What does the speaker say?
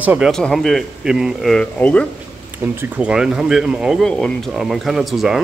Wasserwerte haben wir im Auge und die Korallen haben wir im Auge und man kann dazu sagen,